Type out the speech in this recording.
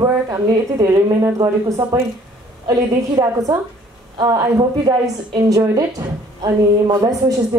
Work, हामीले यति धेरै मेहनत गरेको सबै अहिले देखिरहेको छ। I hope you guys enjoyed it अनि म बेस्ट विसेस।